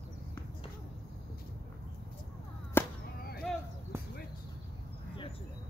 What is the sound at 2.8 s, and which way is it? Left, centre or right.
Whip, centre.